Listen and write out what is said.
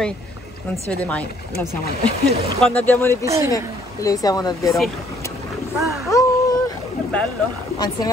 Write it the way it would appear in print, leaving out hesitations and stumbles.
Non si vede mai, la usiamo quando abbiamo le piscine, le usiamo davvero. Sì. Ah, che bello. Anzi,